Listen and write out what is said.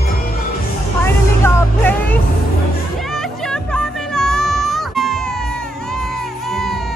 Finally got a place. Yes, you're Pramila!